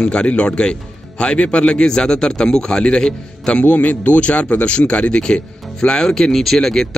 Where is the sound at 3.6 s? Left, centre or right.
Left; by 6.9 s centre.